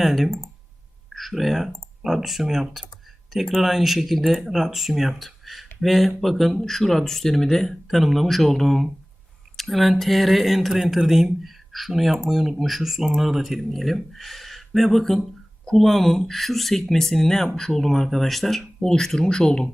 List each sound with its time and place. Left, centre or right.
0.0 s speech: centre
10.7 s speech: centre